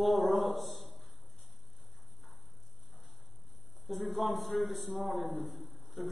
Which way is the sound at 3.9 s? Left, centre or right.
Centre.